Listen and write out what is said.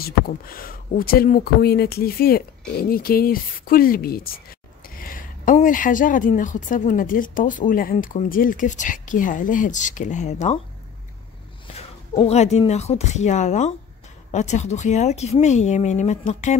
يعجبكم، وتا المكونات اللي فيه يعني كاينين في كل بيت. أول حاجة غادي ناخذ صابونه ديال الطوس ولا عندكم ديال الكف تحكيها على هذا الشكل هذا، وغادي ناخذ خياره، غتاخذوا خياره كيف ما هي، يعني ما تنقي.